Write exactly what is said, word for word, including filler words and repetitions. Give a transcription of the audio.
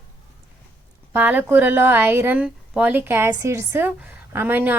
పాలకూరలో iron, folic acids, amino.